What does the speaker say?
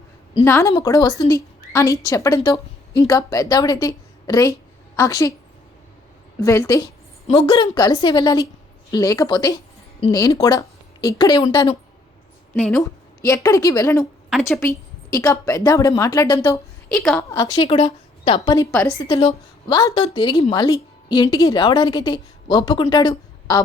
నానమ్మ కూడా వస్తుంది అని చెప్పడంతో ఇంకా పెద్దావిడైతే, రే అక్షయ్, వెళ్తే ముగ్గురం కలిసే వెళ్ళాలి, లేకపోతే నేను కూడా ఇక్కడే ఉంటాను, నేను ఎక్కడికి వెళ్ళను అని చెప్పి ఇక పెద్దావిడ మాట్లాడడంతో ఇక అక్షయ్ కూడా తప్పని పరిస్థితుల్లో వాళ్ళతో తిరిగి మళ్ళీ ఇంటికి రావడానికైతే ఒప్పుకుంటాడు.